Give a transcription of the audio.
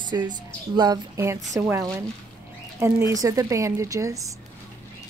Love Aunt Suellen. And these are the bandages.